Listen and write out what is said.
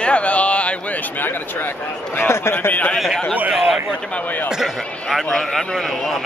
Yeah, I wish, man. I got a tracker. I mean, I'm working my way up. I'm running along.